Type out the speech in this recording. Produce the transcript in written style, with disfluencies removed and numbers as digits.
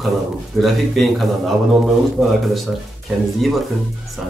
Kanalım Grafik Beyin kanalına abone olmayı unutmayın arkadaşlar. Kendinize iyi bakın.